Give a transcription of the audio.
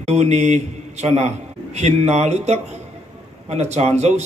Tuni chana hinna lu tak ana chan zo.